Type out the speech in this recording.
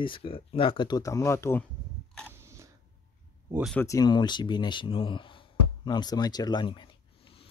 Zis că dacă tot am luat-o, o să o țin mult și bine și nu am să mai cer la nimeni.